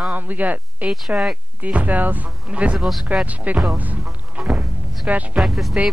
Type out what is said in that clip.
We got A-Trak, D-Styles, Invisible Scratch, Pickles. Scratch back to state.